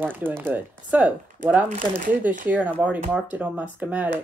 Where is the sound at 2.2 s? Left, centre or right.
Right.